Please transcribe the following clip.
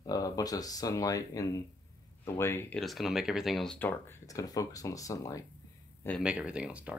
A bunch of sunlight in the way, it is going to make everything else dark. It's going to focus on the sunlight and make everything else dark.